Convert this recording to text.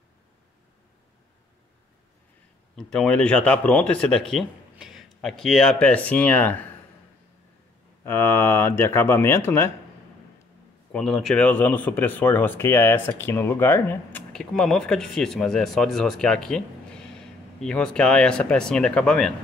Então ele já tá pronto esse daqui. Aqui é a pecinha de acabamento, né? Quando não estiver usando o supressor, rosqueia essa aqui no lugar, né? Aqui com uma mão fica difícil, mas é só desrosquear aqui e rosquear essa pecinha de acabamento.